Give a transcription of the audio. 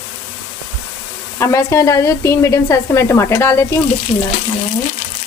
अब मैं इसके अंदर डाल देती हूँ 3 मीडियम साइज़ के मैं टमाटर डाल देती हूँ। बिस्मिल्लाहिर्रहमानिर्रहीम।